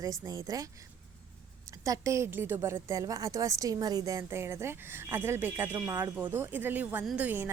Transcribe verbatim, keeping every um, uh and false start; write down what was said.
ಸ್ನೇಹಿತರೆ, ತಟ್ಟೆ ಇಡ್ಲಿದು ಬರುತ್ತೆ ಅಲ್ವಾ, ಅಥವಾ ಸ್ಟೀಮರ್ ಇದೆ ಅಂತ ಹೇಳಿದ್ರೆ ಅದರಲ್ಲಿ ಬೇಕಾದರೂ ಮಾಡ್ಬೋದು. ಇದರಲ್ಲಿ ಒಂದು ಏನು.